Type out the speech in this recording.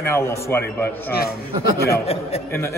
Now a little sweaty, but you know, in